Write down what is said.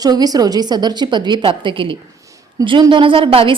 24 रोजी सदरची पदवी प्राप्त केली. जून 2022.